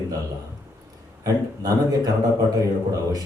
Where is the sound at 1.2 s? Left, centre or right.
Right.